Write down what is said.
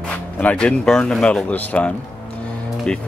And I didn't burn the metal this time.